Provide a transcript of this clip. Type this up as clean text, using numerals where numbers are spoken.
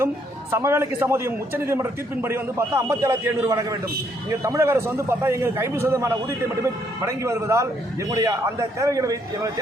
சமவேலைக்கு சமூதியம் உச்சநீதிமன்ற தீர்ப்பின்படி வந்து பார்த்தா 57,700 வழங்க வேண்டும். இங்கே தமிழக அரசு வந்து பார்த்தா எங்களுக்கு 50% ஊதியத்தை மட்டுமே வழங்கி வருவதால் எங்களுடைய அந்த தேவைகளை.